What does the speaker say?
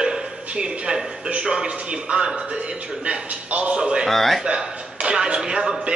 Team 10, the strongest team on the internet. Also a fact. Guys, we have a big